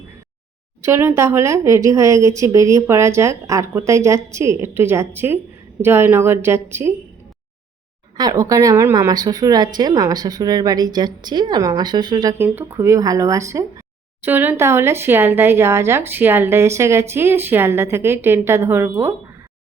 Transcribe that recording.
চলুন তাহলে রেডি হয়ে গেছি, বেরিয়ে পড়া যাক। আর কোথায় যাচ্ছি? একটু যাচ্ছি জয়নগর যাচ্ছি। আর ওখানে আমার মামা শ্বশুর আছে, মামা শ্বশুরের বাড়ি যাচ্ছি। আর মামা শ্বশুররা কিন্তু খুবই ভালোবাসে। চলুন তাহলে শিয়ালদায় যাওয়া যাক। শিয়ালদায় এসে গেছি, শিয়ালদা থেকেই ট্রেনটা ধরবো।